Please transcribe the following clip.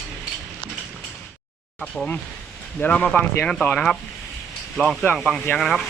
ครับผม เดี๋ยวเรามาฟังเสียงกันต่อนะครับ ลองเครื่องฟังเสียงกันนะครับ